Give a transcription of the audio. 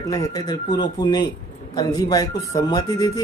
नाही, काहीतरी पूर्व पुण्य आहे. कारण जी बायको संमती देते.